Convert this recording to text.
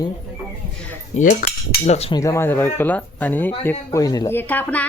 एक लक्ष्मीला, माझ्या बायकोला आणि एक वहिनीला. हे कापना.